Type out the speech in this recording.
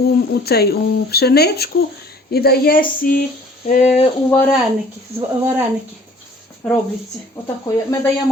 У пшеничку і дається у вареники, вареники робляться. Отакої. Ми даємо.